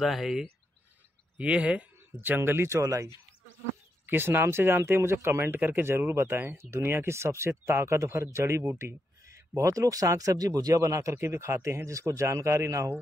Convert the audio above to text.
है ये है जंगली चौलाई। किस नाम से जानते हैं मुझे कमेंट करके ज़रूर बताएं। दुनिया की सबसे ताकतवर जड़ी बूटी। बहुत लोग साग सब्जी भुजिया बना करके भी खाते हैं, जिसको जानकारी ना हो।